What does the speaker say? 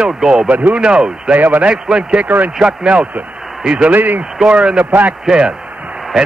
Goal, but who knows? They have an excellent kicker in Chuck Nelson. He's the leading scorer in the Pac-10. And